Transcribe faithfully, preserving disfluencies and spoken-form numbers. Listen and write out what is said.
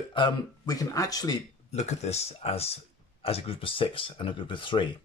Um, we can actually look at this as, as a group of six and a group of three.